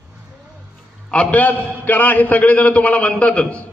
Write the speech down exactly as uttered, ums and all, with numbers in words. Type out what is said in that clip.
अभ्यास करा हे सगळेजण तुम्हाला म्हणतातच.